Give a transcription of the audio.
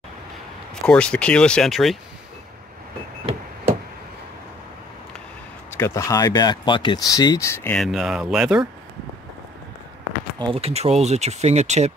Of course, the keyless entry. It's got the high back bucket seats and leather. All the controls at your fingertip.